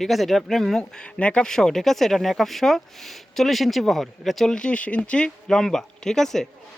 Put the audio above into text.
ঠিক আছে? এটা আপনার নেকাব সহ, ঠিক আছে? এটা নেকাব সহ 40 ইঞ্চি বহর, এটা 40 ইঞ্চি লম্বা, ঠিক আছে?